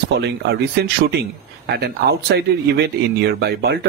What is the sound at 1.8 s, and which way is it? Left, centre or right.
Speech, right.